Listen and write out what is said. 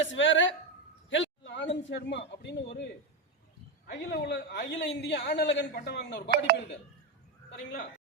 வேற ஹெல்த். ஆனந்த் சர்மா அப்படின்னு ஒரு அகில இந்திய ஆணழகன் பட்டம் வாங்கின ஒரு பாடி பில்டர், சரிங்களா?